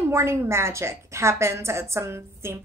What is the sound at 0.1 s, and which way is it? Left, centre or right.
A woman's voice, right.